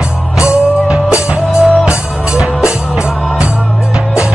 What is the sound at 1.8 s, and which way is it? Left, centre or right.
Music, centre.